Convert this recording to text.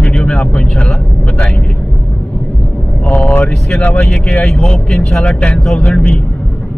Video में आपको इंशाल्लाह बताएंगे। और इसके अलावा ये कि I hope कि इंशाल्लाह 10,000 भी।